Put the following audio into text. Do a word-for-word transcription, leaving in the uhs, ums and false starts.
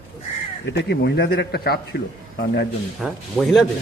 এটা কি মহিলাদের একটা চাপ ছিল না নেওয়ার জন্য? হ্যাঁ, মহিলাদের।